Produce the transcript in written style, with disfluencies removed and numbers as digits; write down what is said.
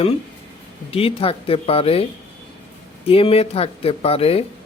MD থাকতে পারে, MA থাকতে পারে।